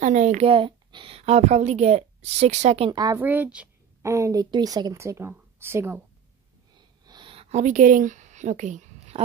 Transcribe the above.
And I'll probably get 6-second average and a 3-second signal. I'll be getting, okay.